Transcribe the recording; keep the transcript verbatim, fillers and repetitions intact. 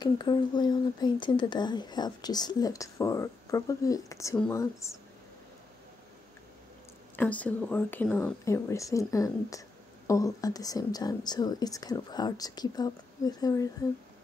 I'm currently on a painting that I have just left for probably like two months. I'm still working on everything and all at the same time, so it's kind of hard to keep up with everything.